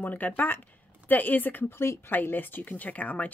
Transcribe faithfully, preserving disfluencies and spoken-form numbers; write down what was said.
Want to go back, there is a complete playlist you can check out on my